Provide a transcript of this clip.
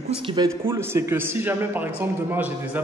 Du coup, ce qui va être cool, c'est que si jamais, par exemple, demain, j'ai des